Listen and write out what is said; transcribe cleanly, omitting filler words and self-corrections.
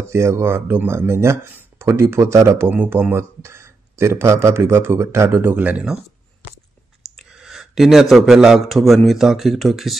သ့အဂီၢ်ဒိၣ်မးအမဲာ်ညါ ဖိဒံဖိသၣ်ဒီးပိာ်မုၣ်ပိာ်မၢၤသ့ၣ်တဖၣ် ဘၣ်ပျံၤဘၣ်ဖုးတၢ်ဒိၣ်ဒိၣ်ကလဲာ်န့ၣ်လီၤ. ဒ်န့ၣ်အသိး ဖဲလါအီးကထိဘၢၣ် 7 သီ 2024